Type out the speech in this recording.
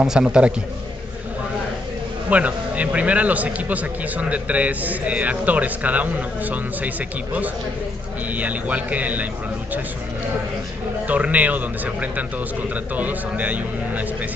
Vamos a notar aquí? Bueno, en primera los equipos aquí son de tres actores cada uno, son seis equipos y al igual que en la Improlucha es un torneo donde se enfrentan todos contra todos, donde hay una especie